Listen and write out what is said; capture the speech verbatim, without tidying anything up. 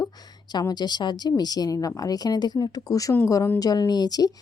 চামচের সাহায্যে মিশিয়ে নিলাম। আর এখানে দেখুন একটু কুসুম গরম জল নিয়েছি।